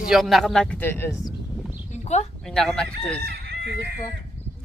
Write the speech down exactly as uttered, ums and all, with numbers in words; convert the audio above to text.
Une arnaqueuse. Une quoi? Une arnaqueuse. C'est dire quoi?